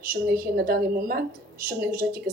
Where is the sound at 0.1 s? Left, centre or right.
Right.